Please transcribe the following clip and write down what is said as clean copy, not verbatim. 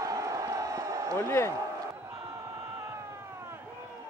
Олень.